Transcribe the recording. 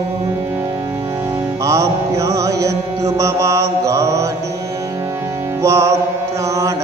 आप्यायन्तु ममाङ्गानि वाक्प्राण।